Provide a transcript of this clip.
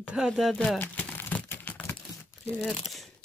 Да. Привет.